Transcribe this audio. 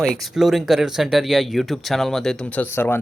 Exploring career centre या YouTube चॅनलमध्ये तुमचं सर्वांचं.